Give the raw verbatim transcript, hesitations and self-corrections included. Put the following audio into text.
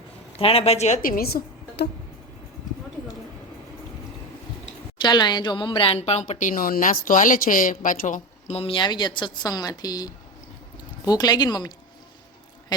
ધાણા ભાજી હતી મીસુ તો. ચાલો, અહીંયા જો મમરા અને પાઉંપટ્ટીનો નાસ્તો હાલે છે પાછો. મમ્મી આવી ગયા સત્સંગમાંથી. ભૂખ લાગી ને મમ્મી?